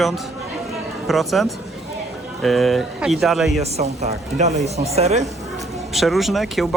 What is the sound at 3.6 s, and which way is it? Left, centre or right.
Speech, centre.